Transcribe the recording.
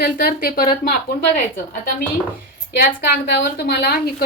तर ते परत मापून बघायचं. आता मी याच कागदावर तुम्हाला ही.